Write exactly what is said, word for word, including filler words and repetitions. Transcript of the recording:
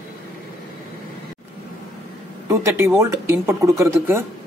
Two thirty volt input கொடுக்கறதுக்கு.